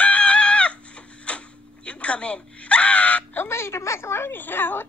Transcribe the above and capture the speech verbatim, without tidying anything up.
You can come in. I made a macaroni salad.